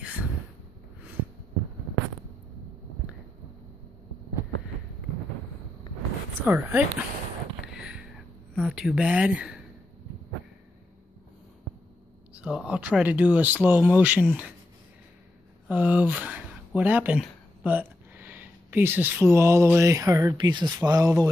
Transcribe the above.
It's alright. Not too bad. So I'll try to do a slow motion of what happened, but pieces flew all the way. I heard pieces fly all the way.